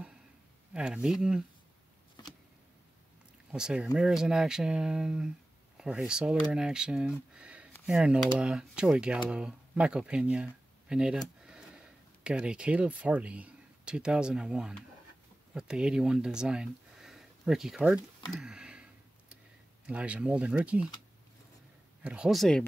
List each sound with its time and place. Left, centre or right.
0.7 s speech: centre
2.2 s a sound: centre
3.5 s speech: centre
18.3 s a sound: centre
19.9 s speech: centre
22.0 s speech: centre